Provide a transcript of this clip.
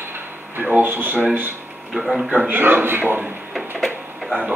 He also says the unconscious of the body and